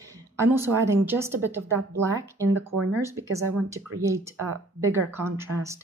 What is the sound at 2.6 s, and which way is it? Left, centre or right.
Speech, right.